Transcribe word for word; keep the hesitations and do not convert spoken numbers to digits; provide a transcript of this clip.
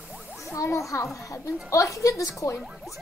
I don't know how that happens. Oh, I can get this coin. It's